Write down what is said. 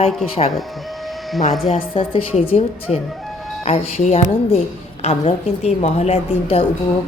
সবাইকে স্বাগত। মা যে আস্তে আস্তে সেজে উঠছেন, আর সেই আনন্দে আমরাও কিন্তু এই মহালয়ার দিনটা উপভোগ।